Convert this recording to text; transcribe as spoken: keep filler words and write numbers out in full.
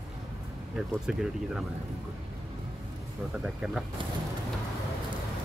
Airport security की तरह बनाया बिल्कुल। थोड़ा सा बैक कैमरा।